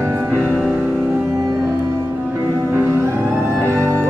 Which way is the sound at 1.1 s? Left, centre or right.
Right.